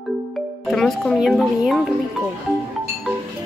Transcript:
Estamos comiendo bien rico.